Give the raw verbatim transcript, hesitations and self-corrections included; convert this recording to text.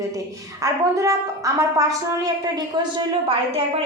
আর বন্ধুরা, আমার পার্সোনালি একটা রিকোয়েস্ট রইল, বাড়িতে একবার।